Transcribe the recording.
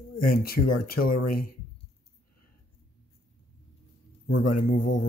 And 2 artillery. We're going to move over.